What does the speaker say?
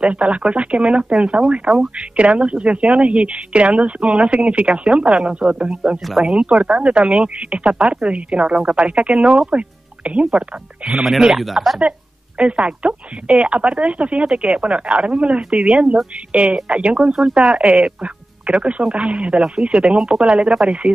Hasta las cosas que menos pensamos estamos creando asociaciones y creando una significación para nosotros. Entonces, pues es importante también esta parte de gestionarlo, aunque parezca que no, pues es importante. Es una manera de ayudar. Aparte, exacto. Aparte de esto, fíjate que, bueno, ahora mismo los estoy viendo. Yo en consulta, pues creo que son gajes del oficio, tengo un poco la letra parecida.